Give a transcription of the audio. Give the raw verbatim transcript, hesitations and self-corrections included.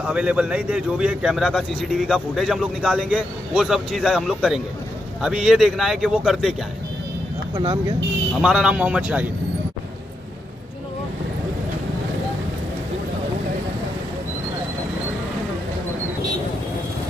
Available नहीं थे। जो भी है कैमरा का, सी C T V का फुटेज हम लोग निकालेंगे, वो सब चीज़ है हम लोग करेंगे। अभी ये देखना है कि वो करते क्या है। आपका नाम क्या है? हमारा नाम मोहम्मद शाहिद।